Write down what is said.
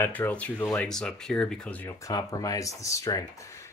Drill through the legs up here because you'll compromise the strength.